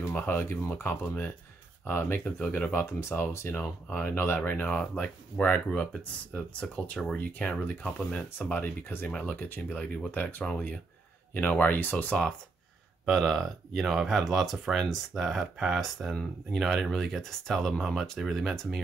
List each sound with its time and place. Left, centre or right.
0.0 s speech: left
0.5 s speech: left
2.2 s speech: left
2.5 s speech: left
2.8 s speech: left
4.6 s speech: centre
8.5 s speech: left
9.1 s speech: left
10.1 s speech: left
13.0 s speech: centre